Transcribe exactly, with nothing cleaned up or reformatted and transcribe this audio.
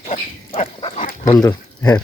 বন্ধু, হ্যাঁ।